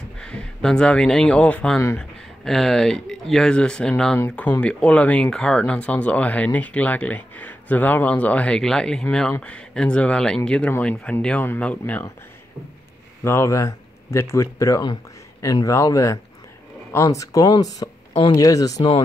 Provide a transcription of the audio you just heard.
Dan sent wie een Enj auf von Jesus un dan komen wie aulawäajen kort un dan es onse Ehe nich jlekjlich. Soo well wie onse Ehe jlekjlich moaken un soo well ekj en jiedrem eenen vondoag Moot moaken. Well wie dit Wuat brucken un well wie ons gaunz aun Jesus naun.